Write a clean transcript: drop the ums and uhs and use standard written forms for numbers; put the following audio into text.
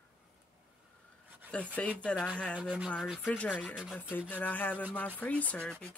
The food that I have in my refrigerator, the food that I have in my freezer.